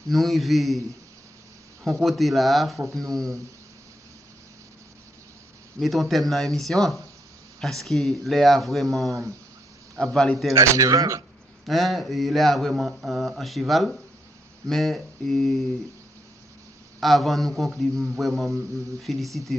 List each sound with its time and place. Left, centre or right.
0.1 s speech: centre
1.9 s speech: centre
5.8 s speech: centre
9.9 s a man's voice: centre
10.5 s speech: right
11.6 s speech: centre
17.0 s speech: centre
18.5 s speech: right
19.0 s speech: centre